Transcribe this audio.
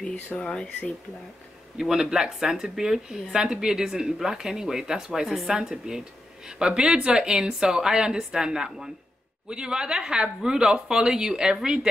So I say black. You want a black Santa beard? Yeah. Santa beard isn't black anyway. That's why it's a Santa beard. But beards are in, so I understand that one. Would you rather have Rudolph follow you every